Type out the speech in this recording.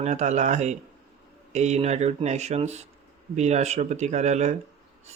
आला आहे? ए. United nations, बी. राष्ट्रपती कार्यालय.